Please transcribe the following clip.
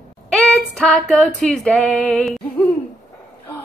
It's Taco Tuesday.